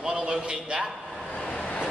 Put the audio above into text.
Want to locate that.